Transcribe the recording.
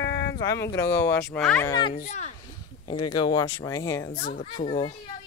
I'm gonna go wash my hands. I'm gonna go wash my hands in the pool.